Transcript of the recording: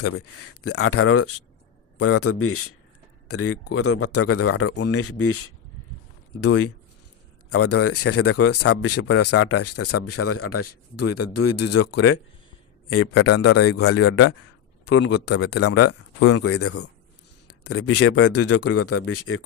হবে। তাহলে 18 পরে কত? 20। তাহলে কত পার্থক্য দেখো, 18, 19, 20, 2। আবার দেখো শেষে দেখো 26-এর পরে আছে 28, তাহলে 26, 27, 28, 2। তাহলে 2 2 যোগ করে এই প্যাটার্নটা, এই খালি ঘরটা পূরণ করতে হবে। তাহলে আমরা পূরণ করি দেখো, তাহলে 20-এর পরে 2 যোগ করি কত? 20, 21।